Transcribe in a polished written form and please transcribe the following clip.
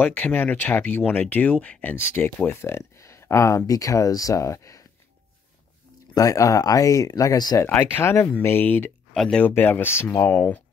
What commander type you want to do and stick with it. Because like I said, I kind of made a little bit of a small